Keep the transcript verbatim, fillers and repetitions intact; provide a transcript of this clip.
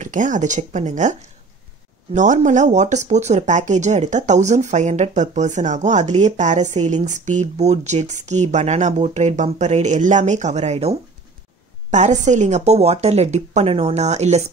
இருக்கேன், அதை செக் பண்ணுங்க. நார்மலாக வாட்டர் ஸ்போர்ட்ஸ் ஒரு பேக்கேஜாக எடுத்தால் thousand five hundred per person ஆகும். அதுலேயே parasailing, speed boat, jet ski, banana boat ride, bumper ride எல்லாமே கவர் ஆகிடும். பேரசைலிங் அப்போ வாட்டரில் டிப் பண்ணணும்னா இல்லை.